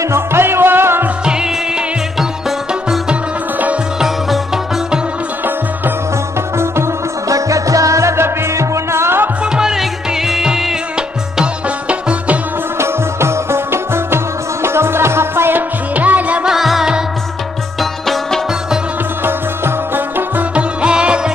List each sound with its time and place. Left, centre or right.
0.1 s music: right
1.2 s music: centre
7.2 s music: right
9.4 s music: centre
11.9 s music: right
12.7 s music: right
15.9 s music: right
16.4 s music: centre
17.7 s music: centre
19.2 s music: right
20.5 s music: centre